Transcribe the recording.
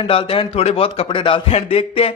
डालते हैं, थोड़े बहुत कपड़े डालते हैं, देखते हैं।